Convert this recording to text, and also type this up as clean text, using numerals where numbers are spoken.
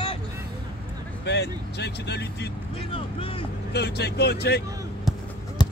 Man, Jake should only do. Go, Jake, go, Jake.